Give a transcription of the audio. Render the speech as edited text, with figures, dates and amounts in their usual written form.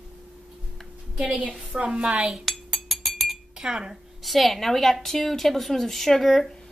Getting it from my counter. So yeah, now we got 2 tablespoons of sugar.